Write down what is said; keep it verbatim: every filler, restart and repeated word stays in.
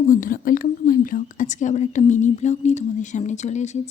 বন্ধুরা, welcome to my blog. আজকে আবার একটা মিনি ব্লগ নিয়ে তোমাদের সামনে চলে এসেছি।